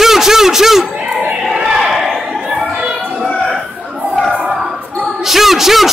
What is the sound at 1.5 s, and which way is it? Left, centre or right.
Crowd, centre.